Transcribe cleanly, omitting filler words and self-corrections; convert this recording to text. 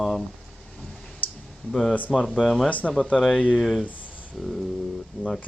Smart BMS на батареї, на.